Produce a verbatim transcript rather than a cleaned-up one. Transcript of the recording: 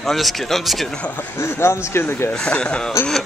I'm just kidding, I'm just kidding. No, I'm just kidding again.